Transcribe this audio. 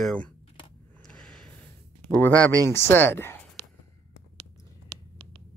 But with that being said,